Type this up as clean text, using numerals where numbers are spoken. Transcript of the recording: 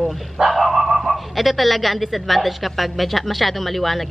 Ito talaga ang disadvantage kapag masyadong maliwanag.